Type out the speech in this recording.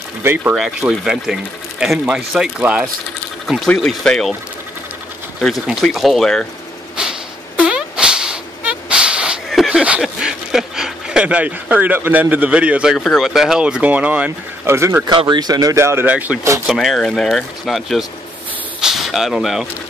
Vapor actually venting, and my sight glass completely failed. There's a complete hole there. And I hurried up and ended the video so I could figure out what the hell was going on. I was in recovery, so no doubt it actually pulled some air in there. It's not just, I don't know.